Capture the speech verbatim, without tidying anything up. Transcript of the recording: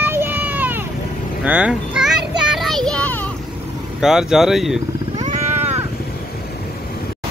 हैं? कार जा रही है। कार जा रही है। हाँ।